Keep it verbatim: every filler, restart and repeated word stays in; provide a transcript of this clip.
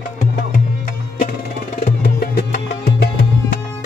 (no speech)